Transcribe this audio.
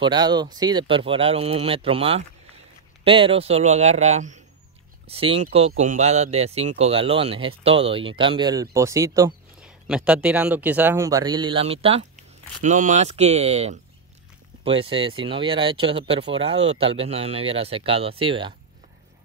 Perforado, sí, perforaron un metro más, pero solo agarra 5 cumbadas de 5 galones, es todo. Y en cambio el pocito me está tirando quizás un barril y la mitad. No más que, pues si no hubiera hecho ese perforado, tal vez no me hubiera secado así, vea.